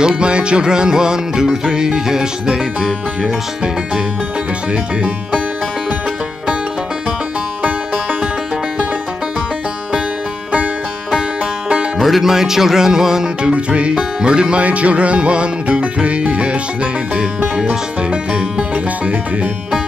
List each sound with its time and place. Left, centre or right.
0.0 s music: right
7.6 s music: right
12.0 s speech: centre
13.4 s music: right